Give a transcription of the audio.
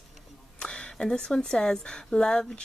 And this one says, Love,